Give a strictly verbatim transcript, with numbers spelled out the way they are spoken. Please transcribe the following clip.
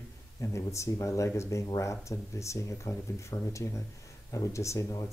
and they would see my leg as being wrapped and be seeing a kind of infirmity, and I, I would just say, no, it's